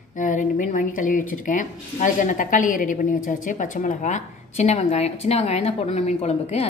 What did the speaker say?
2 மீன் வாங்கி கழுவி வச்சுருக்கேன். அதுக்கான தக்காளியை ரெடி பண்ணி வச்சாச்சு. பச்சை மிளகா, சின்ன வெங்காயம் தான் போடணும் மீன் குழம்புக்கு.